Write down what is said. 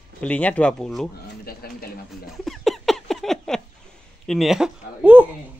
Belinya 20. Minta sekarang minta 15. Ini ya. Kalau ini.